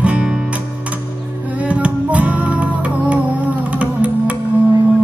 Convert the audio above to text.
El amor.